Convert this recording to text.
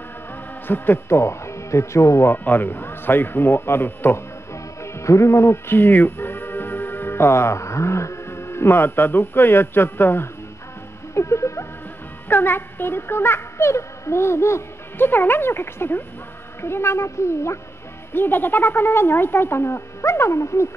さてと、手帳はある、財布もあると、車のキー、ああ、またどっかやっちゃった。困ってる困ってる。ねえねえ、今朝は何を隠したの？車のキーよ。ゆうべ下駄箱の上に置いといたのを本棚の隅っこ。